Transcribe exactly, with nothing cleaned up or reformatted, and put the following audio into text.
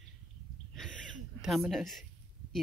Dominoes.